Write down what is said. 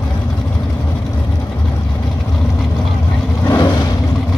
(no speech)